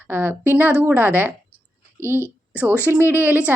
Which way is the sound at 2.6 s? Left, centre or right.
Right.